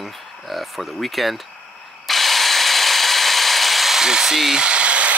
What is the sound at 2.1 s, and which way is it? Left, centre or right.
Tools, centre.